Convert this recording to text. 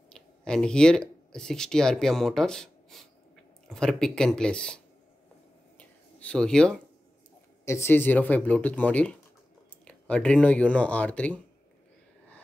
And here 60 RPM motors for pick and place. So here HC05 Bluetooth module, Arduino Uno R3.